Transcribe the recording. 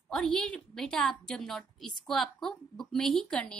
और ये बेटा आप जब नोट इसको आपको बुक में ही करने।